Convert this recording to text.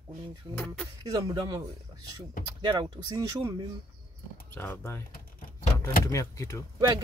Hizo mdomo, get out. Usinishumu mimi. Sawa, bye. Sawa, utanitumia kitu. We.